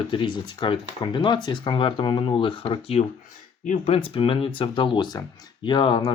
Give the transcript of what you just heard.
Різні цікаві такі комбінації з конвертами минулих років. І, в принципі, мені це вдалося. Я